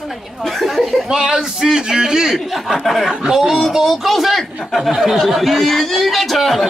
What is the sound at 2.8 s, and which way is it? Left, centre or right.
Speech, centre.